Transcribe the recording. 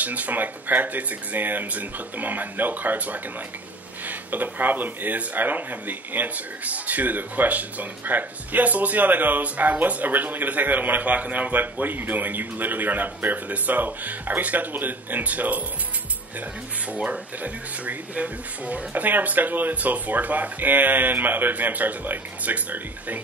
From like the practice exams and put them on my note card so I can like, but the problem is I don't have the answers to the questions on the practice. Yeah, so we'll see how that goes. I was originally gonna take that at 1 o'clock and then I was like, what are you doing? You literally are not prepared for this. So I rescheduled it until, did I do 4? Did I do 3? Did I do 4? I think I rescheduled it until 4 o'clock and my other exam starts at like 6:30, I think.